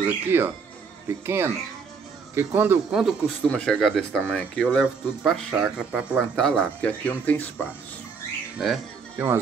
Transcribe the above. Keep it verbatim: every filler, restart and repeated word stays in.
Aqui, ó, pequena, que quando, quando costuma chegar desse tamanho aqui, eu levo tudo pra chácara pra plantar lá, porque aqui eu não tenho espaço, né? Tem umas